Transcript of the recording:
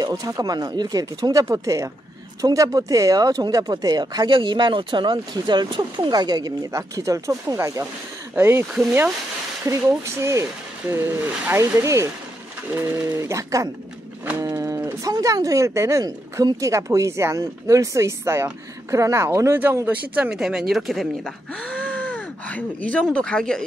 잠깐만요. 이렇게 종자포트예요. 종자포트예요. 종자포트예요. 가격 25,000원, 기절 초품 가격입니다. 기절 초품 가격. 에이, 금이요? 그리고 혹시 그 아이들이 약간 성장 중일 때는 금기가 보이지 않을 수 있어요. 그러나 어느 정도 시점이 되면 이렇게 됩니다. 아유, 이 정도 가격.